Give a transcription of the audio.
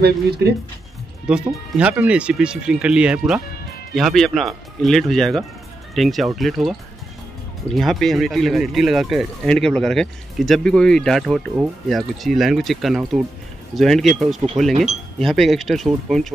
Use करें। दोस्तों यहाँ पे हमने सीपीसी फिटिंग कर लिया है पूरा। यहाँ पे अपना इनलेट हो जाएगा, टैंक से आउटलेट होगा। और यहाँ पे हमने टी लगा कर एंड कैप लगा रखा है कि जब भी कोई डाट हॉट हो या कुछ लाइन को चेक करना हो तो जो एंड कैप है उसको खोल लेंगे। यहाँ पे एक extra short point.